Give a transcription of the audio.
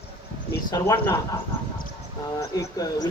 मी सर्वांना एक.